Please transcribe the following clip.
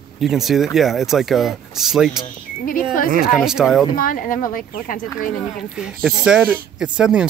You can see that, yeah, it's like a slate. Maybe close your Kind of styled. eyes and then put them on, and then we'll count to three, and then you can see. It said in the